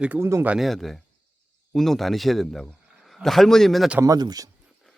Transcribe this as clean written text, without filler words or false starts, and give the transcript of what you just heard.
이렇게 운동 다녀야 돼. 운동 다니셔야 된다고. 근데 할머니 맨날 잠만 주무신.